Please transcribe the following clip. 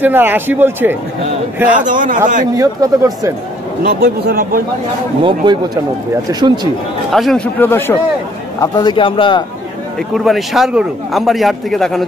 আর 80 বলছে। আপনি নিয়ত কত করছেন? 90 95। 90 95। আচ্ছা শুনছি। আসুন সুপ্রিয় দর্শক, আপনাদেরকে আমরা এই কুরবানির ষাঁড় গরু আমবাড়ি হাট থেকে দেখানোর।